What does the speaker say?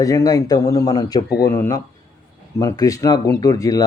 సహజంగా ఇంతకుముందు మనం చెప్పుకొని ఉన్నాం, మన కృష్ణా గుంటూరు జిల్లా.